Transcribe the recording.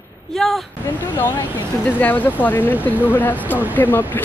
Yeah, been too long I came. If this guy was a foreigner, Tullu would have stopped him up to